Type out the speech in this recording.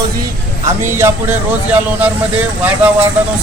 रोजी आम्ही यापुढे रोज या लोणारमध्ये वार्डानुसार.